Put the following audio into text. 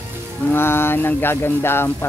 Mga nanggagandaan pa.